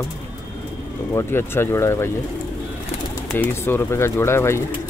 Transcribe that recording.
तो बहुत ही अच्छा जोड़ा है भाई ये, 2300 रुपये का जोड़ा है भाई ये।